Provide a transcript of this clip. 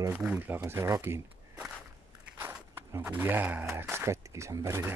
Ole kuulda, aga see ragin nagu jää läks katki, see on päris.